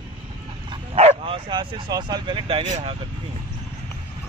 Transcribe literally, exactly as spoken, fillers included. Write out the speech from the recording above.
वहाँ से आज से सौ साल पहले डायने रहा करती थी।